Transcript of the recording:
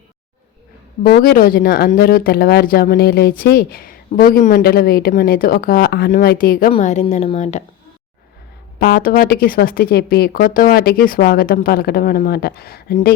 భోగి రోజున అందరూ తెల్లవారుజామునే లేచి భోగి మంటలు వేయటం అనేది ఒక ఆనవాయితీగా మారిందనమాట. పాత వాటికి స్వస్తి చెప్పి కొత్త వాటికి స్వాగతం పలకడం అనమాట. అంటే.